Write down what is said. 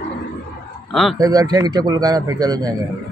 हाँ। फिर बैठे के चक्कर लगाना, फिर चले जाएंगे।